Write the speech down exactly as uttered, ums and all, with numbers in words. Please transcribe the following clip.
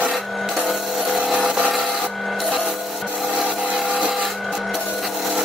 (no speech)